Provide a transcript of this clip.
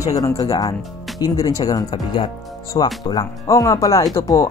Siya ganun kagaan, hindi rin siya ganun kabigat. Swakto lang. Oo nga pala, ito po.